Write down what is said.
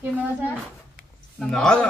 ¿Qué me vas a dar? Nada.